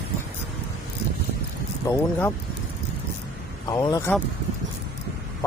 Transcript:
โดนครับ เอาแล้วครับ